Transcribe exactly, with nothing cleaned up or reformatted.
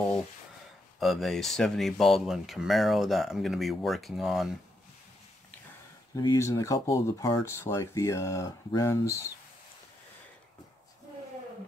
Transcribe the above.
Of a seventy Baldwin Camaro that I'm gonna be working on. I'm gonna be using a couple of the parts like the uh, rims.